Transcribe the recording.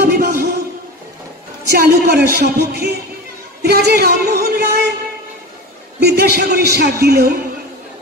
বিবাহ চালু করার সপক্ষে রাজা রামমোহন রায় বিদ্যাসাগরের সাথ দিলেও।